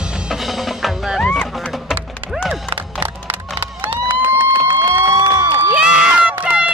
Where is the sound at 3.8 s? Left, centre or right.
Right.